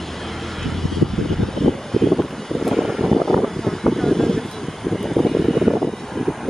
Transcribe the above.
Aha, gördüğünüz.